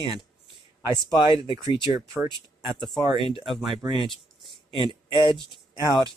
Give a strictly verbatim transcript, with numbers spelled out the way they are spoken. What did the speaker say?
Hand. I spied the creature perched at the far end of my branch and edged out.